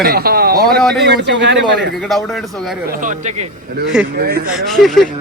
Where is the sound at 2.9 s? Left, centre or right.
Right.